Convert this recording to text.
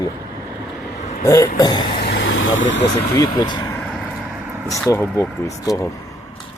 Абрикоси квітнуть і з того боку, і з того.